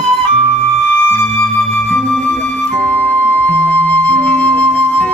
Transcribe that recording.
(no speech)